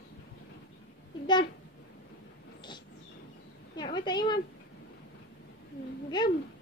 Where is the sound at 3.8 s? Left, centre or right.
Centre.